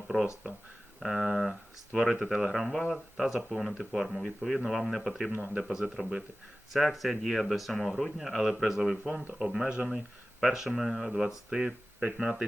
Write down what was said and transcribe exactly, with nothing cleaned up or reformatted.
Просто е, створити Telegram Wallet та заповнити форму. Відповідно, вам не потрібно депозит робити. Ця акція діє до сьомого грудня, але призовий фонд обмежений першими двадцятьма п'ятьма.